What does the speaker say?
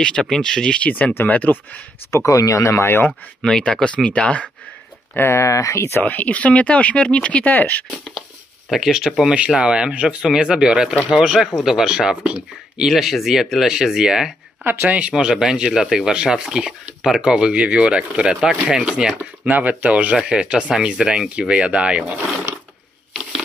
25-30 cm spokojnie one mają. No i ta kosmita. I co? I w sumie te ośmiorniczki też. Tak jeszcze pomyślałem, że w sumie zabiorę trochę orzechów do Warszawki. Ile się zje, tyle się zje. A część może będzie dla tych warszawskich parkowych wiewiórek, które tak chętnie nawet te orzechy czasami z ręki wyjadają.